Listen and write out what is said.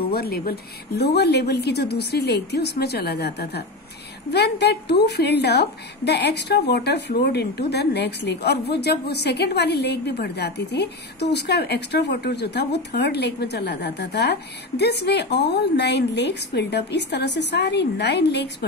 Lower level की जो दूसरी लेक थी उसमें चला जाता था। When that too filled up, the extra water flowed into the next lake. और वो जब वो सेकंड वाली लेक भी भर जाती थी तो उसका एक्स्ट्रा वाटर जो था वो थर्ड लेक में चला जाता था। This way all 9 lakes filled up. इस तरह से सारी 9 लेक्स।